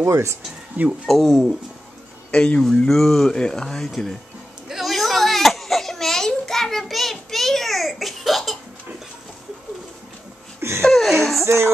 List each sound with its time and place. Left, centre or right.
0.0 s speech: right
1.0 s speech: centre
2.3 s speech: left
2.9 s speech: centre
3.3 s speech: centre
4.6 s a sound: centre
10.8 s speech: centre
11.4 s music: right